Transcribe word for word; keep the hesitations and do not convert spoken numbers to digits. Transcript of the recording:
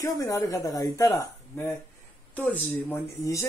興味のある方がいたらね、当時もうにせん。